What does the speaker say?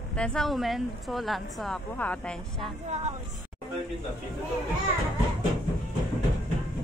等一下我们坐缆车好不好？等一下。